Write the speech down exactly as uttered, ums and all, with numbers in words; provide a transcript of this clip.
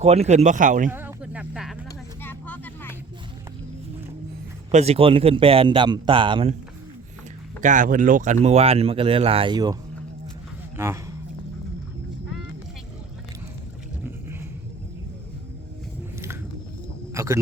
คนขึ้นบ่เขานี่ เออเอาขึ้นดับตามแล้วค่ะ เพิ่นสิคนขึ้นไปอันดำตามันกล้าเพิ่นโลกอันเมื่อวานนี่มันก็เหลือหลายอยู่เนาะ เอาขึ้น